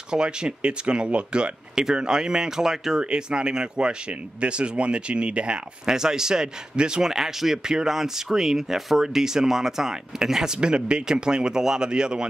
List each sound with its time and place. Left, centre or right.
0.1 s speech: right
3.0 s speech: right
5.9 s speech: centre